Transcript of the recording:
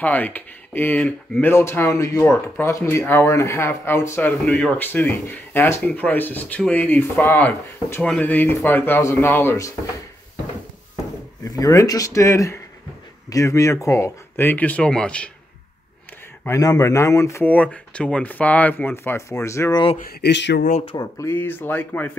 Pike in Middletown, New York, approximately an hour and a half outside of New York City. Asking price is $285,000. If you're interested, give me a call. Thank you so much. My number, 914-215-1540. Is your realtor. Please like my